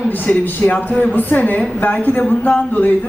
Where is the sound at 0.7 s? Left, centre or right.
Left.